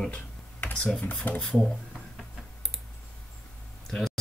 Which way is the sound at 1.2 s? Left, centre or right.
Left.